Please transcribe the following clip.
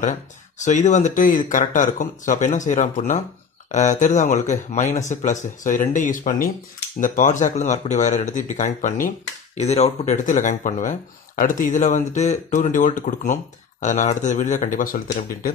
So இது வந்துட்டு இது கரெக்டாக இருக்கும். ஸோ அப்போ என்ன செய்கிறோம் அப்படின்னா, தெரியுதா உங்களுக்கு minus plus, so இது ரெண்டையும் யூஸ் பண்ணி இந்த பவர் ஜாக்லேருந்து வரக்கூடிய வயரை எடுத்து இப்படி கனெக்ட் பண்ணி இது அவுட்புட் எடுத்து இதில் கனெக்ட் பண்ணுவேன். அடுத்து இதில் வந்துட்டு 220 வோல்ட் கொடுக்கணும். அதை நான் அடுத்த வீடியோ கண்டிப்பாக சொல்லித்தரேன் அப்படின்ட்டு.